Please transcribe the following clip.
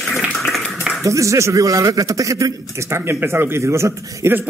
Entonces es eso, digo, la estrategia tiene que está bien pensado lo que decís vosotros. Y después.